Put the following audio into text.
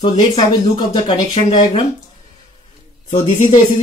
So let's have a look of the connection diagram. So this is the AC.